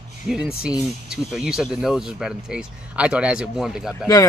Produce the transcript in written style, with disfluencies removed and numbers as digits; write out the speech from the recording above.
You didn't seem too. You said the nose was better than taste. I thought as it warmed, it got better.